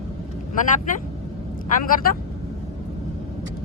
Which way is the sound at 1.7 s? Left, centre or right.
Left.